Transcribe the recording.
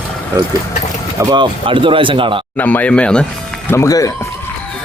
Okay, അപ്പോൾ അടുത്ത പ്രാവശ്യം കാണാം. അമ്മായിയമ്മയാണ് നമുക്ക്.